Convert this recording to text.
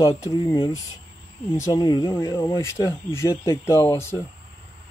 Saattir uyumuyoruz. İnsan uyur değil mi? Ama işte bu jet lag davası.